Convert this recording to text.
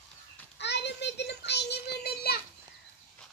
ആരും ഇതിലും മയങ്ങി വീണില്ല.